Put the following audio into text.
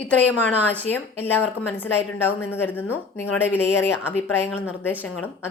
ഇത്രയുമാണ് ആശയം. എല്ലാവർക്കും മനസ്സിലായിട്ടുണ്ടാവുമെന്ന് കരുതുന്നു. നിങ്ങളുടെ വിലയേറിയ അഭിപ്രായങ്ങളും നിർദ്ദേശങ്ങളും.